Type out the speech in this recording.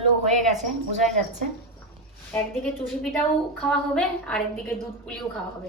হয়ে গেছে, বোঝাই যাচ্ছে। একদিকে চুষি পিঠাও খাওয়া হবে আর একদিকে দুধ পুলিও খাওয়া হবে।